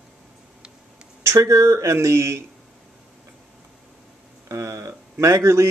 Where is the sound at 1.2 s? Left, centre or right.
Right.